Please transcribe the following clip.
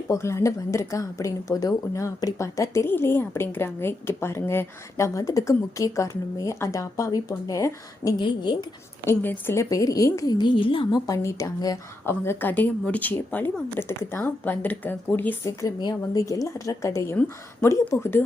போகலான்னு வந்திருக்கேன் அப்படின்னு போதும் உன்னை அப்படி பார்த்தா தெரியலையே அப்படிங்கிறாங்க. இங்கே பாருங்க, நான் வந்ததுக்கு முக்கிய காரணமே அந்த அப்பாவி பொண்ணை நீங்கள் ஏங்க இங்கே சில பேர் ஏங்க இங்கே இல்லாமல் பண்ணிட்டாங்க. அவங்க கதையை முடித்து பழி வாங்குறதுக்கு தான் வந்திருக்கேன். கூடிய சீக்கிரமே அவங்க எல்லார கதையும் முடிய போகுது.